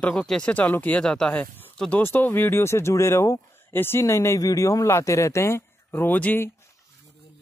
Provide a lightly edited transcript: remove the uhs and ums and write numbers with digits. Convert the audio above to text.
को कैसे चालू किया जाता है। तो दोस्तों वीडियो से जुड़े रहो, ऐसी नई नई वीडियो हम लाते रहते हैं रोज ही।